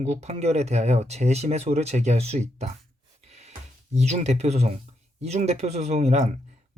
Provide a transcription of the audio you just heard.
판결에 대하여 재심의 소를 제기할 수 있다. 이중대표소송. 이중대표소송이란